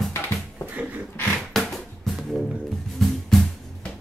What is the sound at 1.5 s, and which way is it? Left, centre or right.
Music, centre.